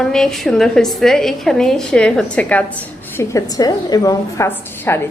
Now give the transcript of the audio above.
অনেক সুন্দর হয়েছে। এখানেই সে হচ্ছে কাজ শিখেছে এবং ফার্স্ট শাড়ি।